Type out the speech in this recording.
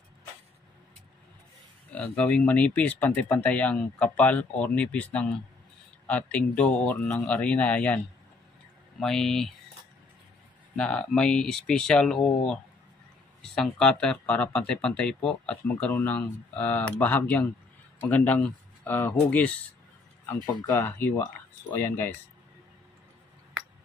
Gawing manipis, pantay-pantay ang kapal or nipis ng ating dough or ng harina. Ayan. May special o isang cutter para pantay-pantay po at magkaroon ng bahagyang magandang hugis ang pagkahiwa. So ayan guys.